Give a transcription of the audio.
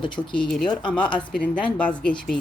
Da çok iyi geliyor ama aspirinden vazgeçmeyin.